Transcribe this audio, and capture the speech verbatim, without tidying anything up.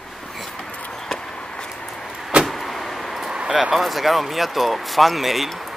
Ωραία, πάμε να τσεκάρουμε μία το fan mail.